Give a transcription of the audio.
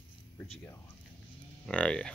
Where'd you go? Where are you?